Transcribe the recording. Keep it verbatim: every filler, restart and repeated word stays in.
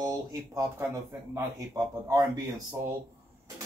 Hip hop kind of thing, not hip hop, but R and B and soul.